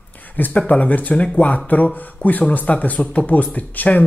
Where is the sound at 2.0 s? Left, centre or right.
Left.